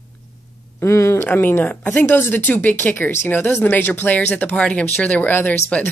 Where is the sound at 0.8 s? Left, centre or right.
Left.